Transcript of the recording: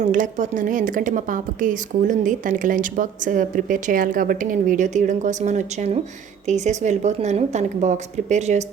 ఉండలేకపోతున్నాను, ఎందుకంటే మా పాపకి స్కూల్ ఉంది. తనకి lunch box prepare చేయాలి కాబట్టి నేను వీడియో తీయడం కోసం అని వచ్చాను. తీసేసి వెళ్ళిపోతున్నాను. తనకి బాక్స్ ప్రిపేర్ చేస్తూ.